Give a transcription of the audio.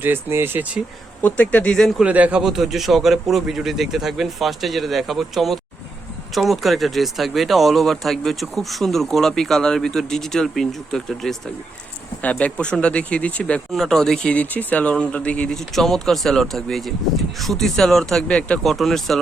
Dress নিয়ে এসেছি। প্রত্যেকটা ডিজাইন খুলে দেখাবো, ধৈর্য সহকারে পুরো ভিডিওটি দেখতে থাকবেন। ফার্স্টে যেটা দেখাবো, চমৎকার একটা ড্রেস থাকবে। এটা অল ওভার থাকবে হচ্ছে খুব সুন্দর গোলাপি কালারের ভিতর ডিজিটাল প্রিন্ট যুক্ত একটা ড্রেস থাকবে। হ্যাঁ, ব্যাক পোর্শনটা দেখিয়ে দিচ্ছি, ব্যাক পোর্শনটাও দেখিয়ে দিচ্ছি, স্যালোয়ারটা দেখিয়ে দিচ্ছি। চমৎকার স্যালোয়ার থাকবে, এই যে সুতি স্যালোয়ার থাকবে, একটা কটনের স্যালোয়ার।